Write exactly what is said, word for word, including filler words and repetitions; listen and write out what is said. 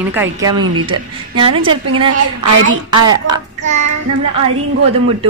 കഴിക്കാൻ വേണ്ടിയിട്ട്. ഞാനും ചിലപ്പോ ഇങ്ങനെ അരി, നമ്മൾ അരിയും ഗോതമ്പിട്ടു.